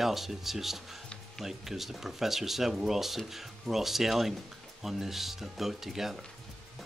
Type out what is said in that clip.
Else. It's just like, as the professor said, we're all sailing on this boat together.